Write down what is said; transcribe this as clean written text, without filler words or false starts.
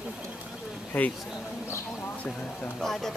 Hey. Say hi.